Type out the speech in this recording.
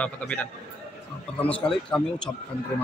Kota Medan. Pertama sekali kami ucapkan terima